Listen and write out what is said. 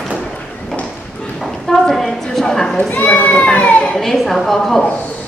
多謝趙淑嫻女士為我哋帶嚟嘅呢一首歌曲。